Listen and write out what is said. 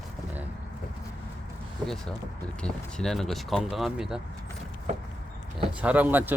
예, 흙에서 이렇게 지내는 것이 건강합니다. 예, 사람 관점.